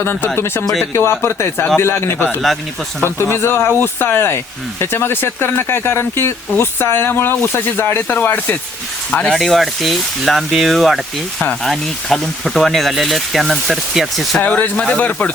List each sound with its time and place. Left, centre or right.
0.0 s speech: left
0.6 s speech: centre
0.9 s speech: left
9.1 s speech: centre
9.4 s speech: centre
14.4 s speech: left